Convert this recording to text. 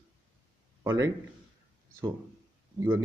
Alright, so you